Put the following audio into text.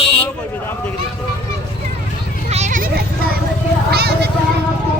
আমি দেখে দিচ্ছি।